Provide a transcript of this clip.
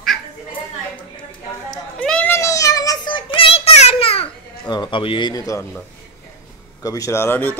नहीं, मैंने ये वाला सूट नहीं उतारना। हाँ, अब यही नहीं उतारना, कभी शरारा नहीं।